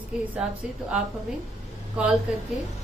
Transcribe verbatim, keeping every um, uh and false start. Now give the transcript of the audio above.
के हिसाब से, तो आप हमें कॉल करके।